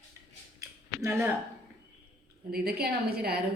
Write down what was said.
നല്ല. ഇതൊക്കെയാണ് അമ്മച്ചിയുടെ ആരോഗ്യം.